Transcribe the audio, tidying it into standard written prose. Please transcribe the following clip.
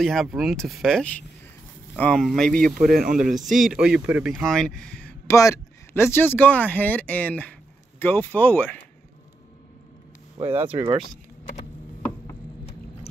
You have room to fish. Maybe you put it under the seat or you put it behind. But let's just go ahead and go forward. Wait, that's reverse.